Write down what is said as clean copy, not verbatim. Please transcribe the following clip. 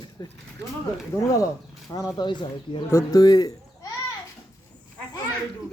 দোনো ভালো। হ্যাঁ, না তো হইছে কি। তো তুই।